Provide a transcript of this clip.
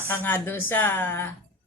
Ka nga doon sa.